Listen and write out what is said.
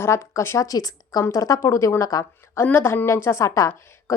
घरात कशाचीच कमतरता पडू देऊ नका. अन्नधान्यांचा साठा.